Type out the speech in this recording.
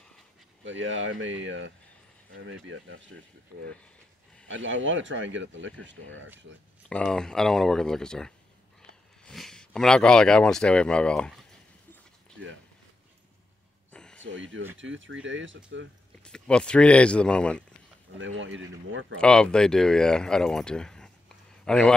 But yeah, I may be at Nestor's before. I want to try and get at the liquor store, actually. Oh, I don't want to work at the liquor store. I'm an alcoholic. I want to stay away from alcohol. Yeah. So you doing 2-3 days at the... Well, 3 days at the moment. And they want you to do more, probably. Oh, they do, yeah. I don't want to. I don't.